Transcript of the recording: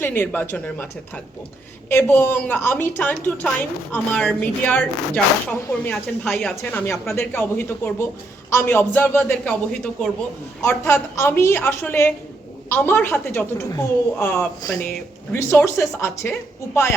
নির্বাচনের মাঠে থাকব এবং আমি time to time আমার মিডিয়ার যারা সহকর্মী আছেন, ভাই আছেন, আমি আপনাদেরকে অবহিত করব, আমি অবজারভারদেরকে অবহিত করব। অর্থাৎ আমি আসলে আমার হাতে যতটুকু মানে রিসোর্সেস আছে, উপায়।